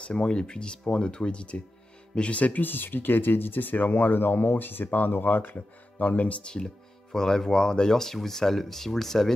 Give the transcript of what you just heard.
Forcément, il est plus dispo en auto-édité. Mais je sais plus si celui qui a été édité, c'est vraiment un Lenormand ou si c'est pas un oracle dans le même style. Faudrait voir. D'ailleurs, si vous le savez,